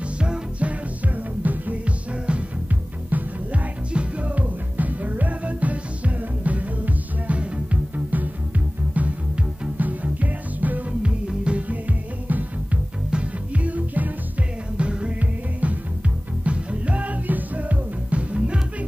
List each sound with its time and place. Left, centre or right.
0.2 s music: right
3.1 s music: right
11.0 s music: right
14.8 s music: right